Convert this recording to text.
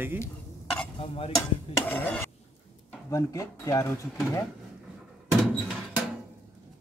अब हमारी grill fish जो है बन के तैयार हो चुकी है।